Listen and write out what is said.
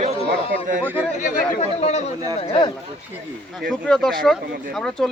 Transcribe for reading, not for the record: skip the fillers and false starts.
সুপ্রিয় দর্শক, আমরা চলে।